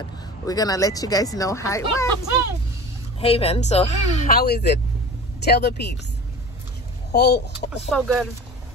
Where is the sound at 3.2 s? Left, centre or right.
Left.